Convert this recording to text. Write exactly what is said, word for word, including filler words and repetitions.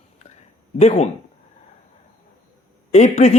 দেখুন, এই পৃথিবী।